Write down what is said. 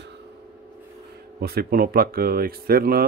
O să-i pun o placă externă.